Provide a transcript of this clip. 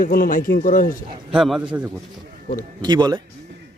কোনো মাইকিং করা হয়েছে? হ্যাঁ, মাঝে সাঝে করতো। কি বলে?